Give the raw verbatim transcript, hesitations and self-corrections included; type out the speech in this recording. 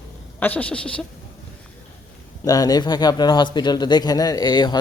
আচ্ছা আচ্ছা আচ্ছা। দেখেন, এই ফাঁকে আপনারা হসপিটালটা দেখে নেন। এই।